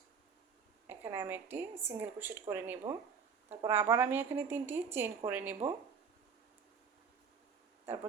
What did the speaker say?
এখানে আমি একটি সিঙ্গেল ক্রোশেট করে নিব। তারপর আবার আমি এখানে 3টি চেইন করে নিব। তারপর